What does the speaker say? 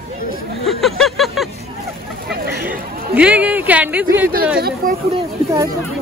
घे घे, कॅन्डीज घे तुला. पुढे.